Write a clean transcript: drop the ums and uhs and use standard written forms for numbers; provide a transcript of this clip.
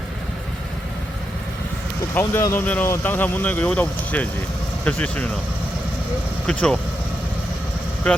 또 가운데다 놓으면은 땅 못 넣으니까 여기다 붙이셔야지. 될 수 있으면은. 그쵸. 그래야.